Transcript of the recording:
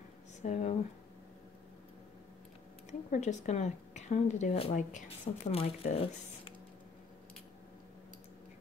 So I think we're just gonna kind of do it like something like this.